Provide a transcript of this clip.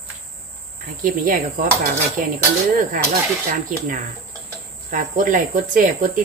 คลิปนี้ยายก็ขอฝากไว้แค่นี้ก่อนเด้อค่ะ รอติดตามคลิปหน้า ฝากกดไลค์ กดแชร์ กดติด